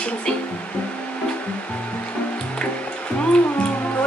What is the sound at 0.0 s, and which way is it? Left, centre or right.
Speech, left.